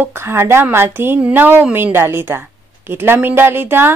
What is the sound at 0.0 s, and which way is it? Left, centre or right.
Speech, right.